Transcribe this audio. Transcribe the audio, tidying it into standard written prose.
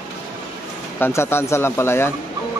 Tansa-tansa lang pala yan.